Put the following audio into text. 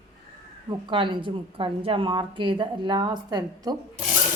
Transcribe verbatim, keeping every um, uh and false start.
മുക്കാലിഞ്ച് മുക്കാലിഞ്ച് ആ മാർക്ക് ചെയ്ത എല്ലാ സ്ഥലത്തും.